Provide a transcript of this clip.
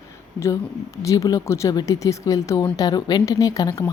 జీపులో కూర్చోబెట్టి తీసుకువెళ్తూ ఉంటారు. వెంటనే కనక.